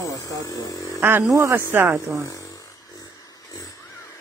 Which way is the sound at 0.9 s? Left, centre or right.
Right.